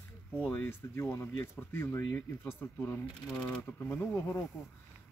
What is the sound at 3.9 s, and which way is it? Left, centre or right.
Speech, left.